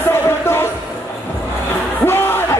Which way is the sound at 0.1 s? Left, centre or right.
Left.